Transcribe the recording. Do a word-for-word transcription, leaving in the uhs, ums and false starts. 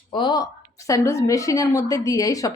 ও sandwich মেশিনের মধ্যে দিয়েই সব।